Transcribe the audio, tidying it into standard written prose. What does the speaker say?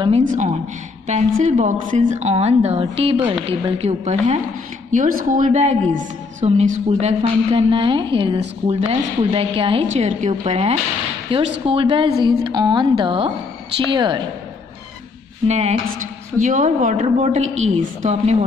Means on. Pencil box is on the table, table के ऊपर है। Your school bag is, so हमने school bag find करना है। Here is school bag. School bag क्या है? Chair के ऊपर है। Your school bag is on the chair. Next, your water bottle is, तो आपने।